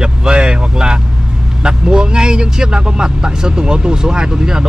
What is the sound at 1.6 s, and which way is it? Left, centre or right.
Speech, centre.